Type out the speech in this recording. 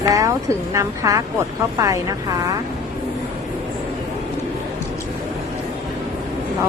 แล้วถึงนำพระกดเข้าไปนะคะ เรา